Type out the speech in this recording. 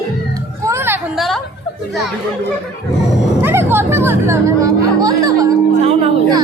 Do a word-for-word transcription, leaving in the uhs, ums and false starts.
করুন এখন, দাঁড়াও। আরে কথা বলতে হবে না, বন্ধ করো।